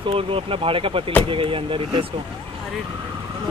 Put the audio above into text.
तो वो अपना भाड़े का पति लेके गई है अंदर रितेश को। अरे।